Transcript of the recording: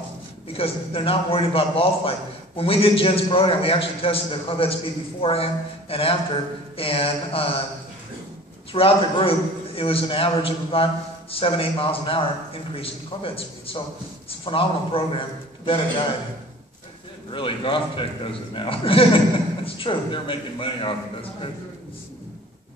Because they're not worried about ball flight. When we did Jen's program, we actually tested their clubhead speed beforehand and after, and throughout the group, it was an average of about 7-8 miles an hour increase in clubhead speed. So it's a phenomenal program. Too bad it died. Really, GolfTEC does it now. It's true. They're making money off of it. That's good.